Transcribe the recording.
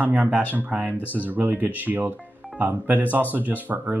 You're on Bastion Prime, this is a really good shield, but it's also just for early.